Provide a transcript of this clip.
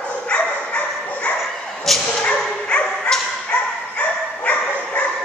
(no speech)